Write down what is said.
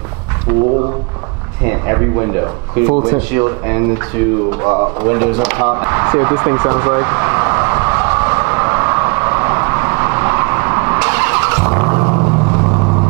Full tint, every window, including the windshield and the two windows up top. See what this thing sounds like.